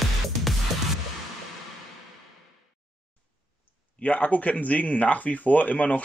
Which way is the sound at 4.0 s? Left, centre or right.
Left.